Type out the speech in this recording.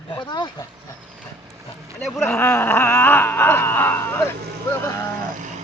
ઉભા થા. અલે બુરા.